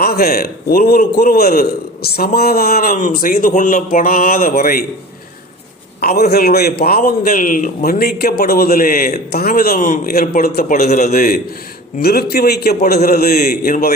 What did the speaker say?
ஆக ஒருவருக்கொருவர் சமாதானம் செய்து கொள்ளப்படாத வரை அவர்களுடைய பாவங்கள் மன்னிக்கப்படுவதிலே தாமதம் ஏற்படுத்தப்படுகிறது, நிறுத்தி வைக்கப்படுகிறது என்பதை.